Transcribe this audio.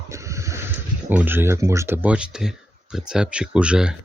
Отже, як можете бачити, прицепчик уже.